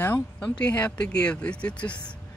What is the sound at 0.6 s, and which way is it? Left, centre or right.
Speech, centre.